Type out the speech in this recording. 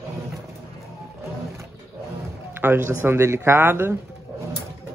Agitação delicada.